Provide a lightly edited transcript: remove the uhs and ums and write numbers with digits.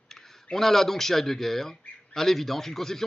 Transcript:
On a là donc chez Heidegger, à l'évidence, une conception